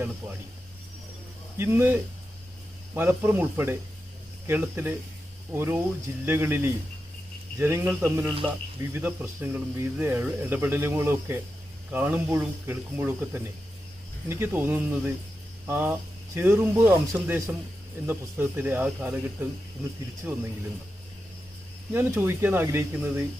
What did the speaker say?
പാടിയത്. ഇന്ന് മലപ്പുറം ഉൾപ്പെടെ കേരളത്തിലെ ഓരോ ജില്ലകളിലെയും ജനങ്ങൾ തമ്മിലുള്ള വിവിധ പ്രശ്നങ്ങളും വിവിധ ഇടപെടലുകളൊക്കെ കാണുമ്പോഴും കേൾക്കുമ്പോഴൊക്കെ തന്നെ എനിക്ക് തോന്നുന്നത് ആ ചേറുമ്പ് അംശം ദേശം എന്ന പുസ്തകത്തിലെ ആ കാലഘട്ടം ഒന്ന് തിരിച്ചു വന്നെങ്കിലെന്ന്. ഞാൻ ചോദിക്കാൻ ആഗ്രഹിക്കുന്നത്,